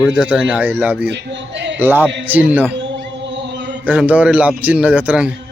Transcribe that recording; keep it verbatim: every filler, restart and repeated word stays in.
দেখতে I love you, লাভ চিহ্ন, সুন্দর করে লাভ চিহ্ন দেখতে।